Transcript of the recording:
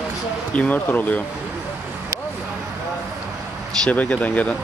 İnvertör oluyor. Şebekeden gelen.